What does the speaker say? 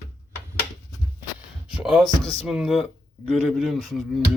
Şu ağız kısmında görebiliyor musunuz bilmiyorum.